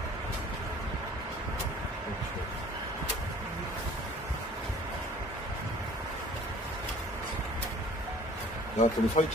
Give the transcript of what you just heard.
그렇죠. 야, 좀 서 있.